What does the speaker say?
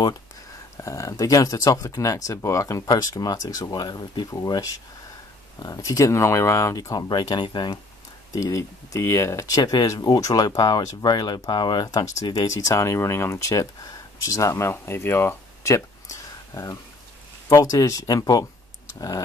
They go into the top of the connector, but I can post schematics or whatever if people wish. If you get them the wrong way around, you can't break anything. The chip here is ultra low power. It's very low power thanks to the ATtiny running on the chip, which is an Atmel AVR chip. Voltage input.